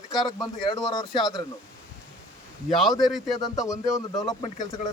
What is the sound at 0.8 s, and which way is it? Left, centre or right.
Speech, centre.